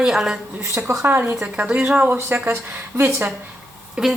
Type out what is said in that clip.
Ale już się kochali, taka dojrzałość jakaś, wiecie. Więc